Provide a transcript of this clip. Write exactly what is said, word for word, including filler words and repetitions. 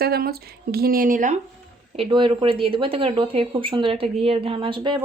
চা চামচ ঘি নিয়ে নিলাম, এই ডোয়ের উপরে দিয়ে দেবো। এতে করে ডো থেকে খুব সুন্দর একটা ঘিয়ের ঘ্রাণ আসবে।